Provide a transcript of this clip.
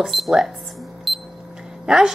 Of splits. Now, as